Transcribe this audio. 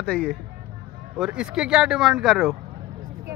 ये। और इसके क्या डिमांड कर रहे हो?